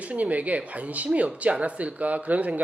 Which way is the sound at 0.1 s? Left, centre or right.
Right.